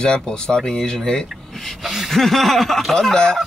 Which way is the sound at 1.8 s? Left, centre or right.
Centre.